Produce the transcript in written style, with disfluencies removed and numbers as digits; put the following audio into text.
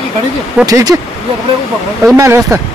वो ठीक च? ये मैल रास्ता।